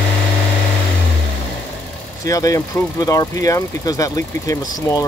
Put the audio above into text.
See how they improved with RPM because that leak became a smaller